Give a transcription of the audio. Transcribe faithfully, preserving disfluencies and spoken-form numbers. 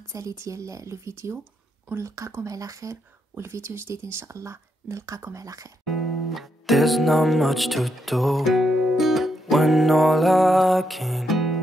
التالي ديال الفيديو، ونلقاكم على خير، والفيديو جديد ان شاء الله نلقاكم على خير. There's not much to do when all I can.